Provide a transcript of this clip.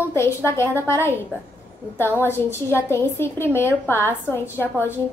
Contexto da Guerra da Paraíba. Então, a gente já tem esse primeiro passo, a gente já pode